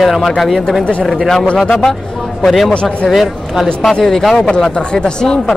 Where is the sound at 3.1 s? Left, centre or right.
Centre.